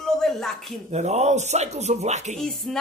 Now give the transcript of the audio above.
De lacking That all cycles of lacking is.